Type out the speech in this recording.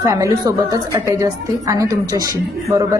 फॅमिलीसोबतच attach असते आणि तुमच्याशी, बरोबर.